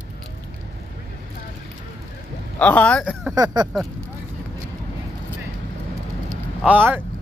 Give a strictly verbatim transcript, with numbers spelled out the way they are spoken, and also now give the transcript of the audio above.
All right. All right.